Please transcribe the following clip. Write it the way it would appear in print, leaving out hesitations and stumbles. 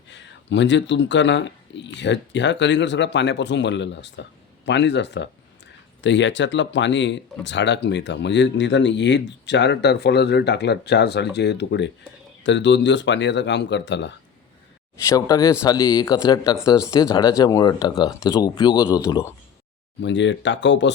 म्हणजे तुमका ना ह्या ह्या कलिंगड सगळा पाण्यापासून बनलेला असता, पाणीच असता. तर ह्याच्यातला पाणी झाडाक मिळता. म्हणजे निदान हे चार टर्फाला जरी टाकला, चार सालीचे हे तुकडे, तरी 2 दिवस पाण्याचं काम करताला. शेवटाक हे साली कचऱ्यात टाकतस, ते झाडाच्या मुळात टाका, त्याचा उपयोगच होतलो. म्हणजे टाकाऊपासून.